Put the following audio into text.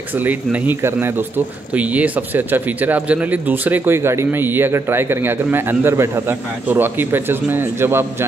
Accelerate नहीं करना है दोस्तों। तो ये सबसे अच्छा फीचर है। आप जनरली दूसरे कोई गाड़ी में ये अगर ट्राई करेंगे, अगर मैं अंदर बैठा था तो रॉकी पैचेस में जब आप